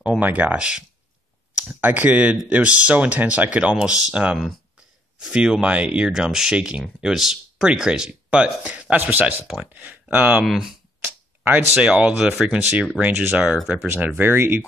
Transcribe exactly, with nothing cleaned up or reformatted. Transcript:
Oh my gosh. I could, it was so intense, I could almost um, feel my eardrums shaking. It was pretty crazy, but that's besides the point. Um, I'd say all the frequency ranges are represented very equally.